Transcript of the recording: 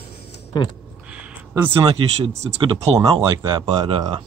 Doesn't seem like you should. It's good to pull them out like that, but.